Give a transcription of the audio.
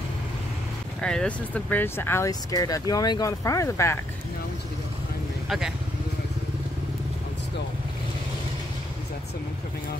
Alright, this is the bridge that Allie's scared of. You want me to go on the front or the back? No, I want you to go behind me. Okay. Otherwise I'll stop. Is that someone coming up?